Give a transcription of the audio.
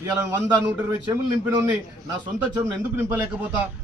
ఇలా 100-120 చెరువులు నింపినోన్ని నా సొంత చెరువును ఎందుకు నింపలేకపోతా?